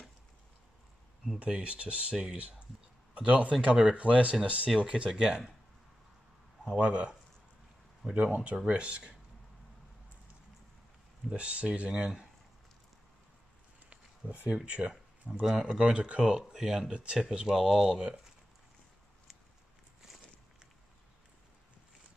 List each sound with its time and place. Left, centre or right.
1.4 s speech: centre
3.2 s speech: centre
6.6 s speech: centre
11.2 s speech: centre
13.8 s speech: centre
16.3 s speech: centre
16.9 s speech: centre